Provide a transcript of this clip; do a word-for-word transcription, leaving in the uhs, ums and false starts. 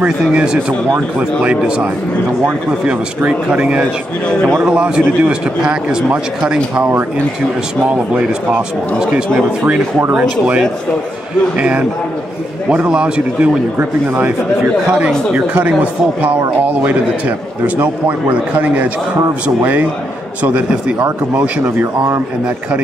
Primary thing is it's a Wharncliffe blade design. With a Wharncliffe you have a straight cutting edge, and what it allows you to do is to pack as much cutting power into as small a blade as possible. In this case we have a three and a quarter inch blade, and what it allows you to do when you're gripping the knife, if you're cutting, you're cutting with full power all the way to the tip. There's no point where the cutting edge curves away, so that if the arc of motion of your arm and that cutting